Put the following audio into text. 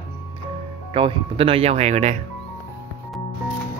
Rồi, mình tới nơi giao hàng rồi nè.